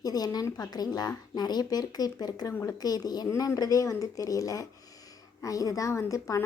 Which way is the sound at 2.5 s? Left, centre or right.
Left.